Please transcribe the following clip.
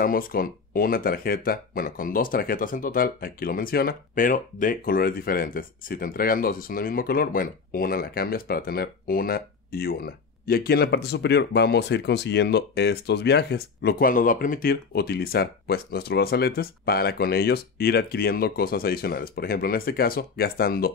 Con una tarjeta, bueno, con dos tarjetas en total, aquí lo menciona, pero de colores diferentes. Si te entregan dos y son del mismo color, bueno, una la cambias para tener una y una. Y aquí en la parte superior vamos a ir consiguiendo estos viajes, lo cual nos va a permitir utilizar pues nuestros brazaletes para con ellos ir adquiriendo cosas adicionales. Por ejemplo, en este caso, gastando